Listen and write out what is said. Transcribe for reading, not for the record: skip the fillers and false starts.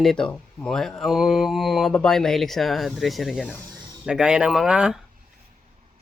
Dito, ang mga babae mahilig sa dresser yan. Oh. Lagayan ng mga